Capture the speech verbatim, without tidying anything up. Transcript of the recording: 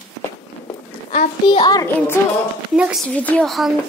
A P R into next video khan.